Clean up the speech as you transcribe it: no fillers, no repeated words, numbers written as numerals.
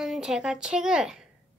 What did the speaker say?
제가 책을